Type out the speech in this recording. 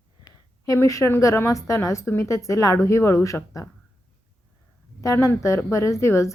हे मिश्रण गरम असतानाच तुम्ही त्याचे लाडूही वळवू शकता. त्यानंतर बरेच दिवस.